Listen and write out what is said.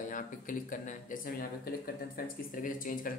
यहाँ पे क्लिक करना है। जैसे हम यहाँ पे क्लिक करते हैं तो फ्रेंड्स किस तरीके से चेंज कर।